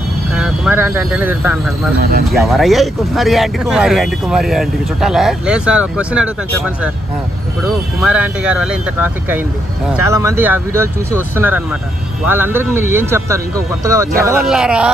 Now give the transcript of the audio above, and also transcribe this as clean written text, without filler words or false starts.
కుమారి aunty అంటేనే తిడతా అన్నాడు మళ్ళీ. ఎవరయ్యా ఈ కుమారి ఆంటీ? కుమారి ఆంటీ, కుమారి ఆంటీ చుట్టాలా? లేదు సార్, ఒక క్వశ్చన్ అడుగుతాను చెప్పండి సార్. ఇప్పుడు కుమారి ఆంటీ గారి వల్ల ఇంత ట్రాఫిక్ అయింది, చాలా మంది ఆ వీడియోలు చూసి వస్తున్నారు అనమాట. వాళ్ళందరికీ మీరు ఏం చెప్తారు? ఇంకో కొత్తగా వచ్చే ఎదవల్లారా?